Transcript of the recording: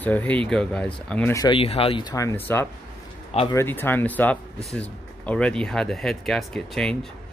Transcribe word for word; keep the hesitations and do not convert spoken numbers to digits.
So here you go guys, I'm gonna show you how you time this up. I've already timed this up. This is already had a head gasket change.